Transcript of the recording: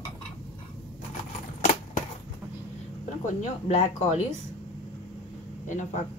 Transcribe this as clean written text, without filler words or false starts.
அப்புறம் கொஞ்சம் black olives என்ன.